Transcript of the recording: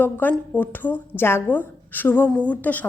যুবকগণ, ওঠো, জাগো, শুভ মুহূর্ত।